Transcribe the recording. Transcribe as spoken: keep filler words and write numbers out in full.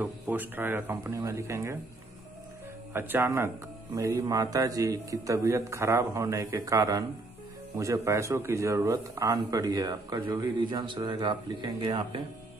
Post रहेगा company में लिखेंगे। अचानक मेरी माताजी की तबीयत खराब होने के कारण मुझे पैसों की ज़रूरत आन पड़ी है। आपका जो भी रीजन्स रहेगा आप लिखेंगे यहाँ पे।